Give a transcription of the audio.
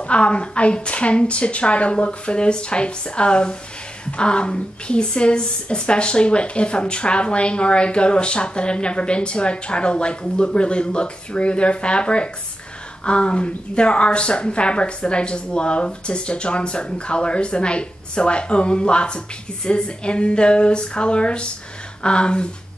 I tend to try to look for those types of pieces, especially if I'm traveling or I go to a shop that I've never been to. I try to like really look through their fabrics. There are certain fabrics that I just love to stitch on certain colors, and so I own lots of pieces in those colors.